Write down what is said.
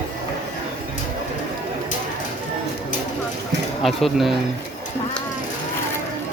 เอาชุดหนึ่ง